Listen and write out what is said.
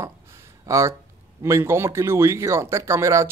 Mình có một cái lưu ý khi các bạn test camera.